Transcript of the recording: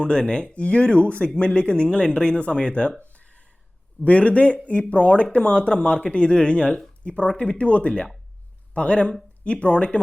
കൊണ്ട് തന്നെ ഈ ഒരു സെഗ്മെൻറ്റിലേക്ക് നിങ്ങൾ എന്റർ ചെയ്യുന്ന സമയത്ത് വെറുതെ ഈ പ്രോഡക്റ്റ് മാത്രം മാർക്കറ്റ് ചെയ്ത് കഴിഞ്ഞാൽ ഈ പ്രോഡക്റ്റ് വിറ്റ് പോകത്തില്ല. പകരം ഈ പ്രോഡക്റ്റ്